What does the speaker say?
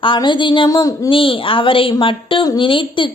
அனுதினமும் நீ அவரை மட்டும் நினைத்து.